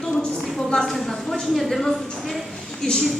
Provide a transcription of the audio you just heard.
Тому числі по власних надходженнях 94,6.